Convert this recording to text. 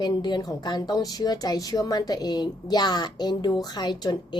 เป็นเดือนของการต้องเชื่อใจเชื่อมั่นตัวเอง อย่าเอ็นดูใครจนเ